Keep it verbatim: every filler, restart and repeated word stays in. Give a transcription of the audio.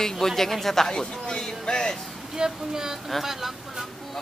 Boncengin saya takut. Dia punya tempat lampu-lampu.